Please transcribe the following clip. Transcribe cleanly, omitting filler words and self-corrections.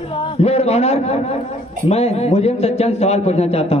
Your honour, मैं मुजिम से चंद सवाल पूछना चाहता हूँ।